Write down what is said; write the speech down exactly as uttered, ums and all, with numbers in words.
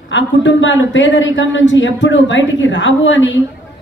ఆ కుటుంబాలు పేదరికం నుంచి ఎప్పుడూ బయటికి రావు అని.